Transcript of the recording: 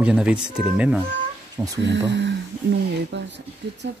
Il y en avait, c'était les mêmes, je m'en souviens pas. Non, il n'y avait pas. Peut-être ça.